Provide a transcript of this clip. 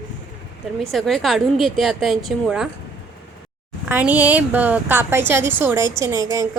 तर मी सगळे काढून घेते आता यांची मुळा. आणि हे कापायच्या आधी सोडायचे नाही, कारण का.